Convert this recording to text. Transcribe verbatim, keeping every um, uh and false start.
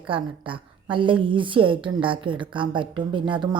ആണ് കേട്ടോ. നല്ല ഈസി ആയിട്ട് ഉണ്ടാക്കിയെടുക്കാൻ പറ്റും. പിന്നെ അത്.